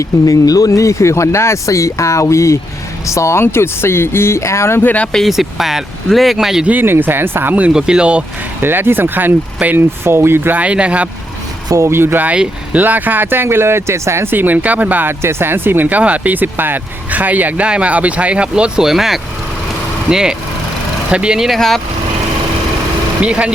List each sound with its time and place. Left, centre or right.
0.0 s speech: left
3.4 s speech: left
5.1 s speech: centre
6.7 s speech: right
7.7 s speech: centre
8.6 s speech: right
10.6 s speech: centre
11.7 s speech: right
12.2 s speech: centre; by 14.3 s right
14.3 s speech: right
15.2 s speech: right; by 21.6 s centre
23.2 s speech: centre